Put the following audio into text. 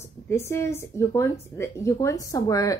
This is, you're going somewhere.